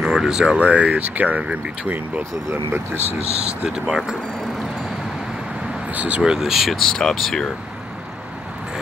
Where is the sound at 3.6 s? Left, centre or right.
Centre.